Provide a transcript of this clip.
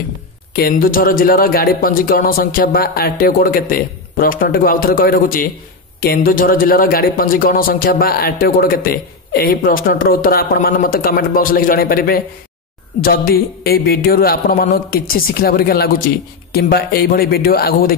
କେନ୍ଦୁଝର ଜିଲ୍ଲାର ଗାଡ଼ି ପଞ୍ଜୀକରଣ ସଂଖ୍ୟା ବା ଆରଟିଓ କୋଡ୍ କେତେ? ପ୍ରଶ୍ନଟିକୁ ଆଉଥରେ କହି ରଖୁଛି, କେନ୍ଦୁଝର ଜିଲ୍ଲାର ଗାଡ଼ି ପଞ୍ଜୀକରଣ ସଂଖ୍ୟା ବା ଆରଟିଓ କୋଡ୍ କେତେ? ଏହି ପ୍ରଶ୍ନଟିର ଉତ୍ତର ଆପଣମାନେ ମୋତେ କମେଣ୍ଟ ବକ୍ସ ଲେଖି ଜଣାଇପାରିବେ। ଯଦି ଏହି ଭିଡ଼ିଓରୁ ଆପଣମାନଙ୍କୁ କିଛି ଶିଖିଲା ପରିକା ଲାଗୁଛି କିମ୍ବା ଏଇଭଳି ଭିଡ଼ିଓ ଆଗକୁ।